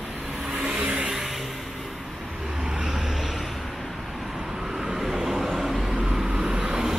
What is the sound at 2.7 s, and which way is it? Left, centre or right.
Vehicle, centre.